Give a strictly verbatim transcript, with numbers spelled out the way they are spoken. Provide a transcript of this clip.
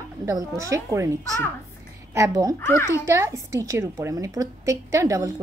Double crochet করে নিচ্ছি এবং প্রতিটা স্টিচের উপরে, মানে প্রত্যেকটা ডাবল।